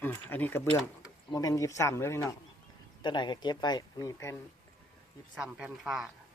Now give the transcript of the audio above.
อันนี้กระเบื้องโมเมนต์ยิบซ้ำเลยพี่น้อง แต่ไหนก็เก็บไว้อันนี้แผ่น ยิบซ้ำแผ่นฝ้า